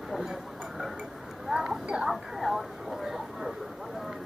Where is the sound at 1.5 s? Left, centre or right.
Centre.